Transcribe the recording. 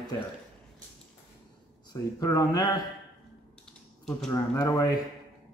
There. So you put it on there, flip it around that way.